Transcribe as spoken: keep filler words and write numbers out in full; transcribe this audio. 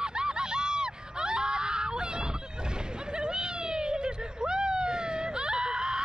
Oh my god!